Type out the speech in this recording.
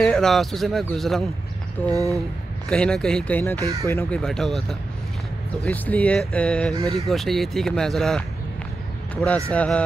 रास्तों से मैं गुज़रा हूँ तो कहीं ना कहीं कोई ना कोई बैठा हुआ था, तो इसलिए मेरी कोशिश ये थी कि मैं ज़रा थोड़ा सा।